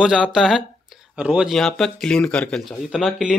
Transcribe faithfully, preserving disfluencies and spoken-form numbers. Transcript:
रोज आता है, रोज यहाँ पे क्लीन करके जाओ, इतना क्लीन।